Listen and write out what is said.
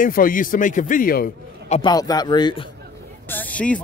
Info used to make a video about that route. She's